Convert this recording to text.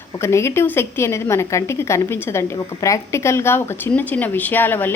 ఒక నెగిటివ్ శక్తి అనేది మన కంటికి కనిపించదండి. ఒక ప్రాక్టికల్గా ఒక చిన్న చిన్న విషయాల వల్లే.